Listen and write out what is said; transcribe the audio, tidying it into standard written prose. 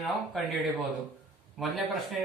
ನಾವು ಕಂಡುಹಿಡಿಯಬಹುದು. ಮೊದಲನೇ ಪ್ರಶ್ನೆ.